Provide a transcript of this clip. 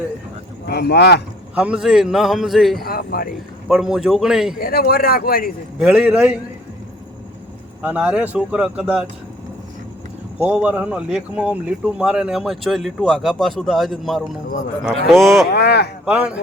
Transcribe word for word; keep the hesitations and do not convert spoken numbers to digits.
સમજી ન સમજી, પણ હું જોગણી એને વર રાખવાની છે. ભેળી રહી અને આરે છોકરા કદાચ સો વર્ષનો લેખમાં આમ લીટું મારે ને એમાં ચોય લીટું આગા પાછું તો આજે જ મારું નામ. પણ.